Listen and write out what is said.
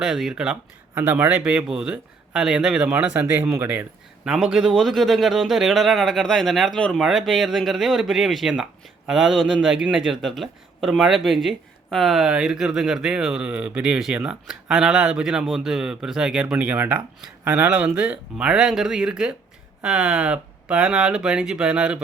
அது இருக்கலாம். அந்த மழை பெய்ய போகுது, அதில் எந்த விதமான சந்தேகமும் கிடையாது. நமக்கு இது ஒதுக்குதுங்கிறது வந்து ரெகுலராக நடக்கிறதா. இந்த நேரத்தில் ஒரு மழை பெய்யறதுங்கிறதே ஒரு பெரிய விஷயந்தான். அதாவது வந்து இந்த அக்னி நட்சத்திரத்தில் ஒரு மழை பெஞ்சு இருக்கிறதுங்கிறதே ஒரு பெரிய விஷயந்தான். அதனால் அதை பற்றி நம்ம வந்து பெருசாக கேர் பண்ணிக்க வேண்டாம். அதனால் வந்து மழைங்கிறது இருக்குது. 14, 15, 16.